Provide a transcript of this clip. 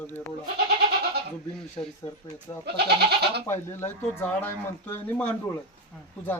वेरोळा जो बिनविषारी सर्प येतो, आता त्याने साप पाहिलेला आहे, तो झाड आहे म्हणतोय आणि मांडूळ आहे. तुझा.